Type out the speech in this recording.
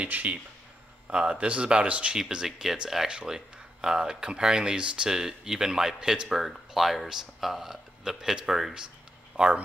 Cheap. This is about as cheap as it gets, actually. Comparing these to even my Pittsburgh pliers, the Pittsburghs are